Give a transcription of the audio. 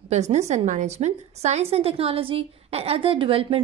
Business and management, science and technology, and other development.